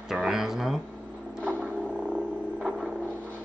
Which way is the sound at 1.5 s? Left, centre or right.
Centre.